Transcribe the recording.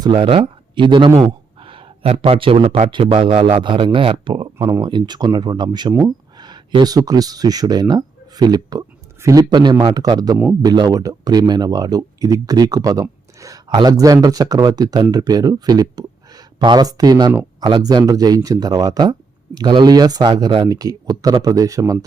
లారా, ఈ దినము ఏర్పాటు చేయబడిన పాఠ్య భాగాల ఆధారంగా మనం ఎంచుకున్నటువంటి అంశము యేసుక్రీస్తు శిష్యుడైన ఫిలిప్. ఫిలిప్ అనే మాటకు అర్థము బిలవడ్, ప్రియమైన వాడు. ఇది గ్రీకు పదం. అలెగ్జాండర్ చక్రవర్తి తండ్రి పేరు ఫిలిప్. పాలస్తీనాను అలెగ్జాండర్ జయించిన తర్వాత గలిలయ సాగరానికి ఉత్తర ప్రదేశం అంతా.